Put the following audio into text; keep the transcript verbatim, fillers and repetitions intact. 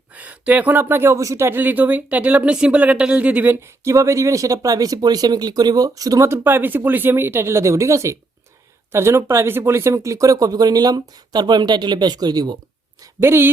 তো এখন আপনাকে অবশ্যই টাইটেল দিতে হবে। টাইটেল আপনি সিম্পল একটা টাইটেল দিয়ে দিবেন। কীভাবে দিবেন সেটা প্রাইভেসি পলিসি আমি ক্লিক করিব। শুধুমাত্র প্রাইভেসি পলিসি আমি টাইটেলটা দেবো, ঠিক আছে? তার জন্য প্রাইভেসি পলিসি আমি ক্লিক করে কপি করে নিলাম। তারপর আমি টাইটেলে পেস্ট করে দিব। ভেরি।